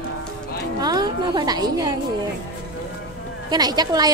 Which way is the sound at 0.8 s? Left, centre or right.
Centre.